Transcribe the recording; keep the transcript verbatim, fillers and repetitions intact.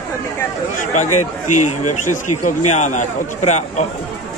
Spaghetti we wszystkich odmianach. Od pra... O,